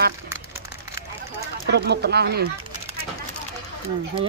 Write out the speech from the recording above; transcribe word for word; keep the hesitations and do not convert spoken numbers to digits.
គ្រប់មុខទាំងអស់នេះ។